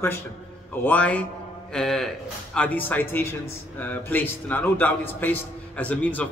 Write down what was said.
Question: why are these citations placed? Now, no doubt it's placed as a means of